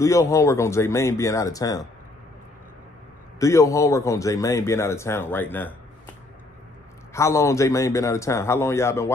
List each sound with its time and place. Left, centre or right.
0.0 s a man's voice: centre
3.3 s a man's voice: centre
7.2 s a man's voice: centre